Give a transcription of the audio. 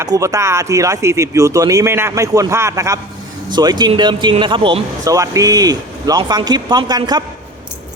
คูโบต้า RT 140 อยู่ตัวนี้ไม่ควรพลาดนะครับ สวยจริงเดิมจริงนะครับผม สวัสดี ลองฟังคลิปพร้อมกันครับ